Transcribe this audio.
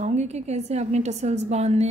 कि कैसे आपने टसल्स बांधने।